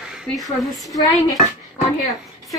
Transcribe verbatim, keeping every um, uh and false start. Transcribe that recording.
We were spraying it on here. So.